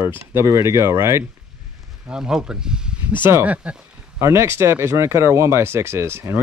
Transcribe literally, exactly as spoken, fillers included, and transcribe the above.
They'll be ready to go, right? I'm hoping. So our next step is we're gonna cut our one by sixes, and we're